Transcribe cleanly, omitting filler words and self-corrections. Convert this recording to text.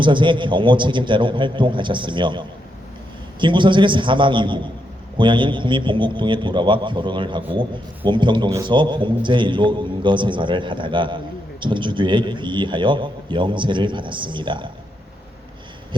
선생의 경호 책임자로 활동하셨으며 김구 선생의 사망 이후 고향인 구미 봉곡동에 돌아와 결혼을 하고 원평동에서 봉제일로 은거 생활을 하다가 천주교에 귀의하여 영세를 받았습니다.